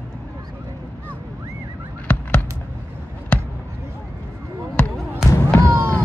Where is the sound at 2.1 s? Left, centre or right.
Left.